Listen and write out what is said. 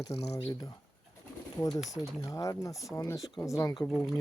Це нове відео. Погода сьогодні гарна, сонечко. Зранку був.